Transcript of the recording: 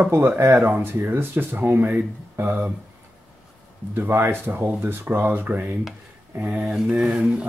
Couple of add-ons here. This is just a homemade device to hold this Grosgrain, and then